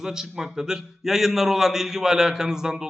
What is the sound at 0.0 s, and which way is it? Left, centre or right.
A man's voice, centre.